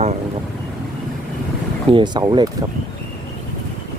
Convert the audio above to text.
างครับ นี่เสาเหล็กครับ